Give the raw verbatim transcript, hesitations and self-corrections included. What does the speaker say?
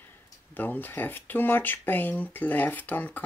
Don't have too much paint left on.